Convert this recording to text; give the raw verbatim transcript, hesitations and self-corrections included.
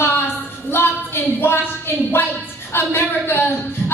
Lost, locked and washed in white, America.